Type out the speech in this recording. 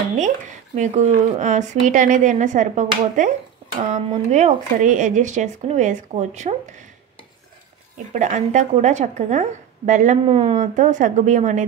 అండి. మీకు స్వీట్ అనేది ఏమైనా సరిపోకపోతే ముందే ఒకసారి అడ్జస్ట్ చేసుకుని వేసుకోవచ్చు. ఇప్పుడు అంతా కూడా చక్కగా బెల్లంతో సగ్గుబియ్యం అనేది.